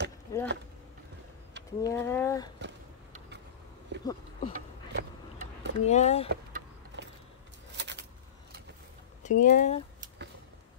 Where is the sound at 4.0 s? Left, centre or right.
Centre.